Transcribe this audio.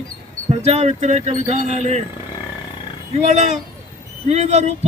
ప్రజా వ్యతిరేక విధానాలే. ఇవాళ వివిధ రూపాల.